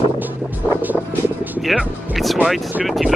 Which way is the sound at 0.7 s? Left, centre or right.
Right.